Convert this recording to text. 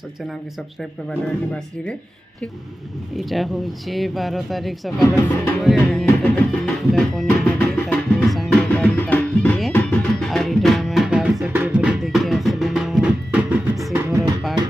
ଚ୍ୟାନେଲ୍କେ subscribe କରବାଟା ନି ପାସରିବେ। ଠିକ୍। ଇଟା ହଉଛେ 12 ତାରିଖ ସକାଲର ଭିଡ଼ିଓ। ଏଇଟା ଦେଖି ଯାଇଥିଲା କନିଆହାରୀ ତାର୍ ବୋଉ ସାଙ୍ଗେ ଗାଡ଼ି ପାଖକେ। ଆର୍ ଇଟା ଆମେ ଗାଲ ସେପେ ବୋଲି ଦେଖି ଆସିଲୁନ ସେ ଘର ପାଖ।